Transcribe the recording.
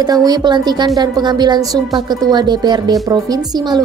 Diketahui pelantikan dan pengambilan sumpah Ketua DPRD Provinsi Maluku.